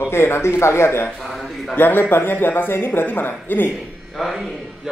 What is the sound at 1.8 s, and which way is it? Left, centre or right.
Speech, left.